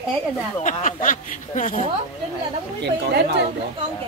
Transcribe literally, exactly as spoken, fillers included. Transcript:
Ủa, Trinh là đóng quý phi. Em coi cái màu được.